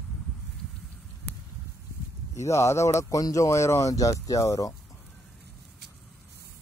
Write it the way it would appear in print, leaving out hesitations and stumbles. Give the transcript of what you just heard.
இது அதை விட கொஞ்சம் உயரம் ஜாஸ்தியாக வரும்.